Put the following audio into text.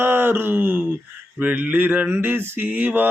వెళ్ళి రండి.